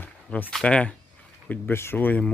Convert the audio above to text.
Росте, хоч би що йому.